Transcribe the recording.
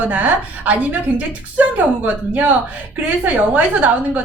아니면 굉장히 특수한 경우거든요. 그래서 영화에서 나오는 것.